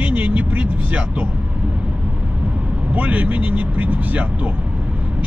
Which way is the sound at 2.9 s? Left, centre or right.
Right.